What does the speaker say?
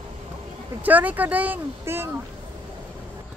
Picture ko ding, ting.